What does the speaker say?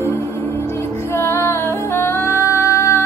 Amerika.